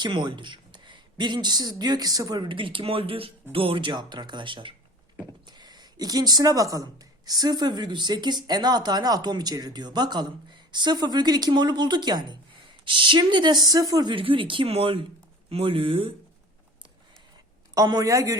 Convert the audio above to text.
Moldür. Birincisi diyor ki 0,2 moldür. Doğru cevaptır arkadaşlar. İkincisine bakalım. 0,8 Na tane atom içerir diyor. Bakalım. 0,2 molü bulduk yani. Şimdi de 0,2 molü amonyağa göre.